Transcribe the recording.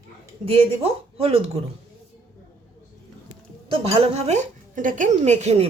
দিয়ে দিব হলুদ গুঁড়ো। তো ভালোভাবে এটাকে মেখে নেব।